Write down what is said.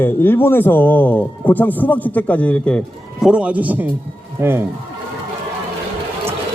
일본에서 고창 수박축제까지 이렇게 보러 와주신, 예.